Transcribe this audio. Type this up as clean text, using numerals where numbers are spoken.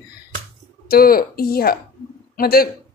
तो या मतलब।